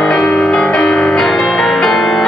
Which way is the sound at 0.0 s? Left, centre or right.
Centre.